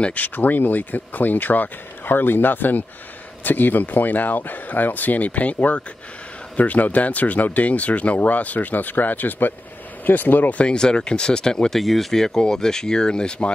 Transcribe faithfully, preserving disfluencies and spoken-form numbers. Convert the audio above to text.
An extremely clean truck, hardly nothing to even point out. I don't see any paint work. There's no dents, there's no dings, there's no rust, there's no scratches, but just little things that are consistent with the used vehicle of this year and this mileage.